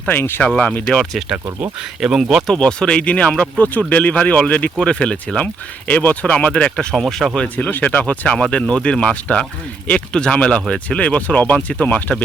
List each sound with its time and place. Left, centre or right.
0.1 s speech: left
0.4 s speech: left
0.9 s speech: centre
2.0 s speech: centre
2.5 s speech: centre
7.3 s speech: left